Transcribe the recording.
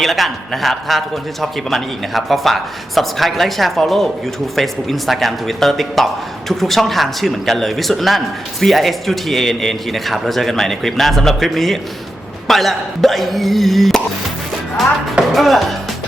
แล้วกันนะครับ ถ้าทุกคนชื่นชอบคลิปประมาณนี้อีกนะครับ ก็ฝาก subscribe like share follow YouTube Facebook Instagram Twitter TikTok ทุกๆ ช่องทางชื่อเหมือนกันเลยวิสุทธ์นั่น VISUTANANT นะครับ แล้วเจอกันใหม่ในคลิปหน้าสำหรับคลิปนี้ ไปละ bye.